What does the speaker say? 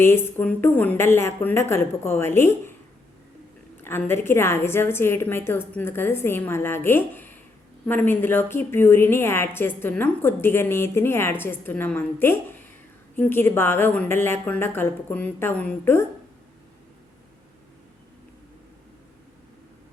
వేసుకుంటూ ఉండలు లేకుండా కలుపుకోవాలి. అందరికీ రాగి జావ చేయటం అయితే వస్తుంది కదా, సేమ్ అలాగే మనం ఇందులోకి ప్యూరీని యాడ్ చేస్తున్నాం, కొద్దిగా నేతిని యాడ్ చేస్తున్నాం అంతే. ఇంక ఇది బాగా ఉండలు లేకుండా కలుపుకుంటూ ఉంటూ.